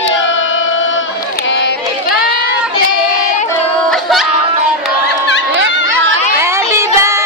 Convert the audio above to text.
Happy birthday to Happy.